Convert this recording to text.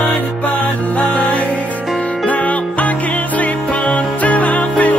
Blinded by the light. Now I can't sleep until I feel.